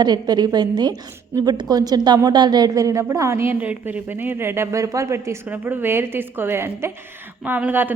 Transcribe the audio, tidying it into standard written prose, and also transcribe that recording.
Rate పెరిగిపోయింది. ఇప్పుడు కొంచెం టమోటాల రేట్ పెరిగినప్పుడు ఆనియన్ రేట్ పెరిగిపోయింది. 70 రూపాయలు పెట్టి తీసుకున్నప్పుడు వేరు తీసుకోవే అంటే మామూలుగా అతను.